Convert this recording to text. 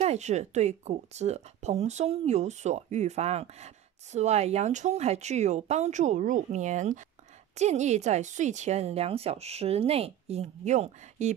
钙质对骨质蓬松有所预防。此外，洋葱还具有帮助入眠，建议在睡前2小时内饮用，以。